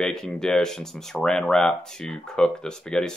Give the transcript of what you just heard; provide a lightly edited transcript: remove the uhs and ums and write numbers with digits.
Baking dish and some saran wrap to cook the spaghetti.